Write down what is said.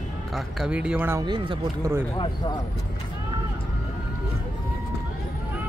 काका वीडियो बनाओगे, इन सपोर्ट करो।